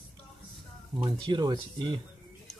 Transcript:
Монтировать и.